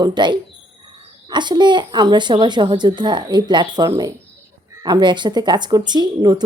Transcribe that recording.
আসলে আমরা সবাই সহযোদ্ধা এই প্ল্যাটফর্মে, আমরা একসাথে কাজ করছি নতুন।